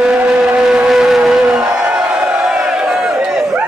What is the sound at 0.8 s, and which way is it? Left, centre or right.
Music, centre.